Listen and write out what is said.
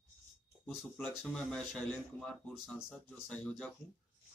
उस उपलक्ष्य में मैं शैलेंद्र कुमार, पूर्व सांसद, जो संयोजक हूँ।